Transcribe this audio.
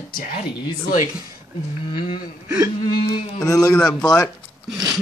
Daddy, he's like, And then look at that butt.